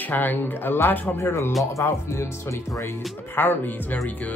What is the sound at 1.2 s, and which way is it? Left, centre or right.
Speech, left.